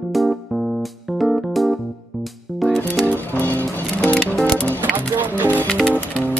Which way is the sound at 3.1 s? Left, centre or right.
Left.